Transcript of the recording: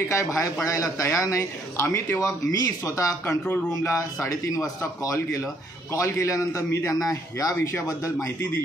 काय बाहेर पडायला तयार नाही. आम्ही तेव्हा मी स्वतः कंट्रोल रूमला 3:30 वाजता कॉल केलं. कॉल केल्यानंतर मी त्यांना ह्या विषयाबद्दल माहिती दिली.